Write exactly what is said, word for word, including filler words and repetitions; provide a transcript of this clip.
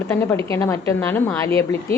തന്നെ പഠിക്കേണ്ട മറ്റൊന്നാണ് മാലിയബിലിറ്റി.